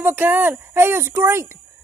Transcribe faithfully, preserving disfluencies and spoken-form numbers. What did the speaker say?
Of a kind. Hey, it's great.